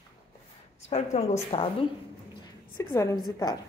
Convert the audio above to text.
Espero que tenham gostado. Se quiserem visitar,